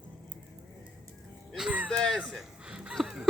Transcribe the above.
Мінус 10.